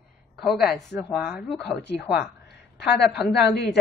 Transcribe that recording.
口感丝滑，入口即化。它的膨胀率在。